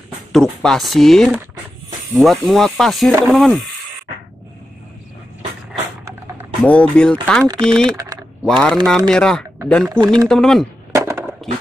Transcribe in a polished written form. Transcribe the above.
Truk pasir buat muat pasir teman-teman. Mobil tangki warna merah dan kuning teman-teman.